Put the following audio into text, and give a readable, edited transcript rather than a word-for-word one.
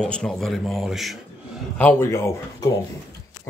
What's not very Moorish. Out we go. Come on.